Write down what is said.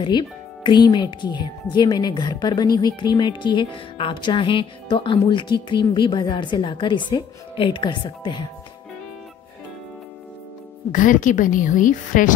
करीब cream add की है। ये मैंने घर पर बनी हुई क्रीम ऐड की है। आप चाहें तो अमूल की क्रीम भी बाज़ार से लाकर इसे ऐड कर सकते हैं। घर की बनी हुई फ्रेश।